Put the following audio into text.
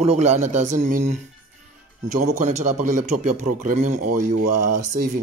Kulokulana doesn't mean njengoba uconnected lapha kule laptop you are programming or you are saving.